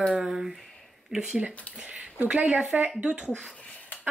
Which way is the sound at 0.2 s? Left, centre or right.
Centre.